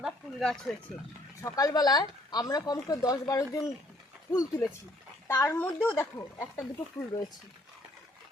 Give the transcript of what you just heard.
ফুল গাছ হয়েছে। সকালবেলায় আমরা কম করে 10-12 জন ফুল তুলেছি, তার মধ্যেও দেখো একটা দুটো ফুল রয়েছে।